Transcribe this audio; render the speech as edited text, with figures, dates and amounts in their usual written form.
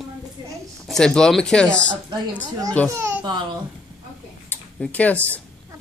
Say, blow him a kiss. Yeah, I gave it to him in a bottle. Okay. A kiss.